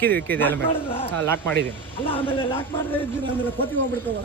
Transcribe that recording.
ಇಕ್ಕಿದೆ helmet. ಹಾಂ, lock ಮಾಡಿದ್ದೀನಿ. ಅಲ್ಲ, ಆಮೇಲೆ ಲಾಕ್ ಮಾಡದೆ ಇದ್ದೀರ ಅಂದ್ರೆ ಕೋತಿ ಹೋಗ್ಬಿಡ್ತಾವ.